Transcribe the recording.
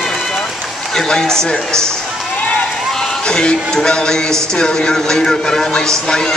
In lane 6, Kate Dwelly still your leader, but only slightly.